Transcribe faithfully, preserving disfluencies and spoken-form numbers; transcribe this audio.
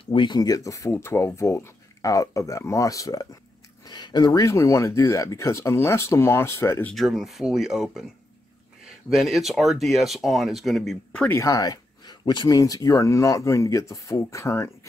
We can get the full twelve volt out of that MOSFET. And the reason we want to do that, because unless the MOSFET is driven fully open, then its R D S on is going to be pretty high, which means you are not going to get the full current